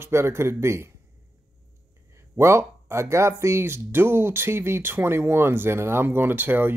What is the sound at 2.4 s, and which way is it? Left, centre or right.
Speech, right.